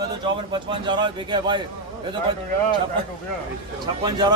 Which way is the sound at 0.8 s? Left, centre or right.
Centre.